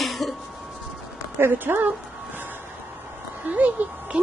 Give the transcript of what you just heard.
River Trump. Hi. Come.